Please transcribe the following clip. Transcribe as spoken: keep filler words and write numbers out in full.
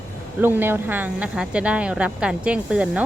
ลงแนวทางนะคะ จะได้รับการแจ้งเตือนเนาะ